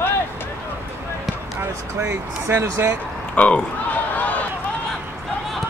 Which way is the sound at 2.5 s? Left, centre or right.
Right.